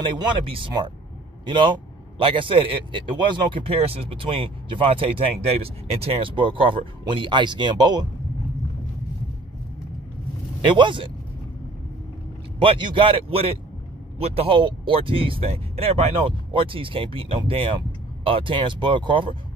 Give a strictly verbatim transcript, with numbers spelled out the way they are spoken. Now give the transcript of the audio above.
They want to be smart, you know? Like I said, it, it, it was no comparisons between Gervonta Tank Davis and Terence Bud Crawford when he iced Gamboa. It wasn't. But you got it with it with the whole Ortiz thing. And everybody knows Ortiz can't beat no damn uh, Terence Bud Crawford.